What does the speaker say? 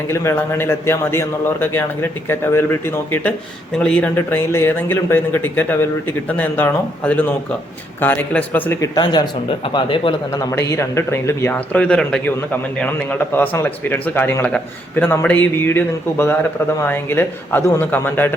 എങ്കിലും വേളാങ്കണ്ണിയിൽ എത്തിയാൽ മതി എന്നുള്ളവർക്കൊക്കെ ആണെങ്കിൽ ടിക്കറ്റ് അവൈലബിലിറ്റി നോക്കിയിട്ട് നിങ്ങൾ ഈ രണ്ട് ട്രെയിനിൽ ഏതെങ്കിലും ട്രെയിൻ നിങ്ങൾക്ക് ടിക്കറ്റ് അവൈലബിലിറ്റി കിട്ടുന്ന എന്താണോ അതിൽ നോക്കുക. കാരയ്ക്കൽ എക്സ്പ്രസ്സിൽ കിട്ടാൻ ചാൻസ് ഉണ്ട്. അപ്പോൾ അതേപോലെ തന്നെ നമ്മുടെ ഈ രണ്ട് ട്രെയിനിലും യാത്ര ചെയ്തവരുണ്ടെങ്കിൽ ഒന്ന് കമൻറ്റ് ചെയ്യണം, നിങ്ങളുടെ പേഴ്സണൽ എക്സ്പീരിയൻസ് കാര്യങ്ങളൊക്കെ. പിന്നെ നമ്മുടെ ഈ വീഡിയോ നിങ്ങൾക്ക് ഉപകാരപ്രദമായെങ്കിൽ അതും ഒന്ന് കമൻറ്റായിട്ട്.